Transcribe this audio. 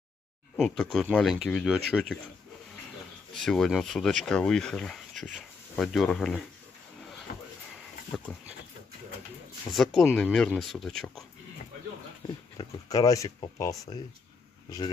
Вот такой вот маленький видеоотчетик. Сегодня от судачка выехали, чуть подергали. Такой законный мирный судачок. И такой карасик попался и жереб.